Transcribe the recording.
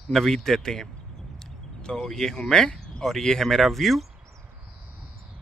नवीद देते हैं। तो ये हूँ मैं और ये है मेरा व्यू।